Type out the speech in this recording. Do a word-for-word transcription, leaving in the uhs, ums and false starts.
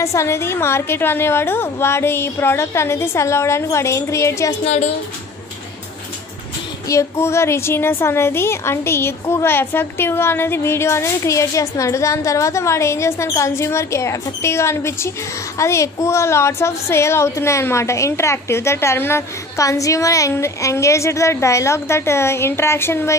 అనేది మార్కెట్ అనేవాడు వాడు ఈ ప్రోడక్ట్ అనేది సెల్ అవ్వడానికి వాడు ఏం క్రియేట్ చేస్తున్నాడు? ఎక్కువగా రిచీనెస్ అనేది, అంటే ఎక్కువగా ఎఫెక్టివ్గా అనేది వీడియో అనేది క్రియేట్ చేస్తున్నాడు. దాని తర్వాత వాడు ఏం చేస్తున్నాడు? కన్స్యూమర్కి ఎఫెక్టివ్గా అనిపించి అది ఎక్కువగా lots of sale అవుతున్నాయి అనమాట. Interactive, the terminal consumer engaged the dialogue that interaction by.